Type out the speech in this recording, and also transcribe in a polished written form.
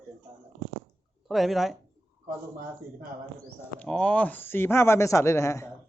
เท่าไหร่พี่น้อย คลอดลงมา45วันก็เป็นสัตว์แล้ว อ๋อ45วันเป็นสัตว์เลยนะฮะ